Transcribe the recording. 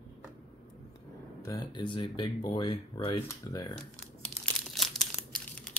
That is a big boy right there.